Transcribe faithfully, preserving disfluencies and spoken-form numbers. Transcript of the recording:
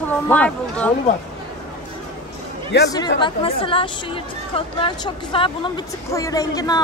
Pantolonlar buldum. Kolu var. Bir sürü, bak mesela şu yırtık kotlar çok güzel. Bunun bir tık koyu rengini.